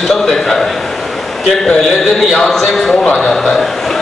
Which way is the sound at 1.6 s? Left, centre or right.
Centre.